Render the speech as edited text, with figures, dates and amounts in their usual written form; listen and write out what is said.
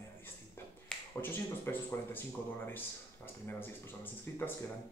Distinta. 800 pesos, 45 dólares. Las primeras 10 personas inscritas quedan.